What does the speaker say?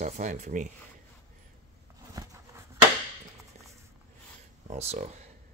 Out fine for me. Also.